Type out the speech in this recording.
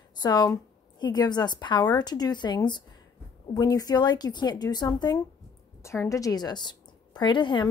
So he gives us power to do things. When you feel like you can't do something, turn to Jesus. Pray to him.